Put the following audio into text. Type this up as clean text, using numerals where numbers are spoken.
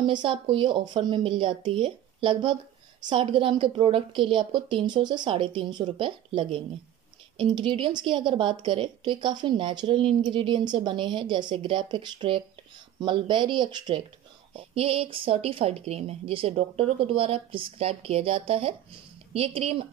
हमेशा आपको ये ऑफर में मिल जाती है। लगभग 60 ग्राम के प्रोडक्ट के लिए आपको 300 से 350 रुपये लगेंगे। इंग्रेडिएंट्स की अगर बात करें तो ये काफ़ी नेचुरल इंग्रेडिएंट्स से बने हैं, जैसे grape extract, mulberry extract. ये एक सर्टिफाइड क्रीम है जिसे डॉक्टरों के द्वारा प्रिस्क्राइब किया जाता है। ये क्रीम।